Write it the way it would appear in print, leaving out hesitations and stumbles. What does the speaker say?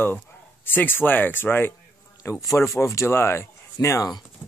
Six Flags, right? For the 4th of July. Now,